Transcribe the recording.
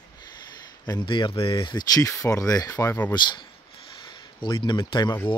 And there the chief or the whatever was leading them in time of war.